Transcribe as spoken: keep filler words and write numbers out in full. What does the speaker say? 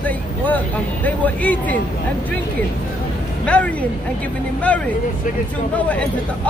They were, um, they were eating and drinking, marrying and giving in marriage, until Noah entered the